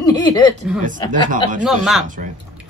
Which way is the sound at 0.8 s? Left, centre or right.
Right.